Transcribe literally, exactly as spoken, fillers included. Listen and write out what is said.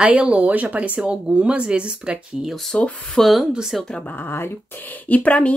A Elô já apareceu algumas vezes por aqui, eu sou fã do seu trabalho e pra mim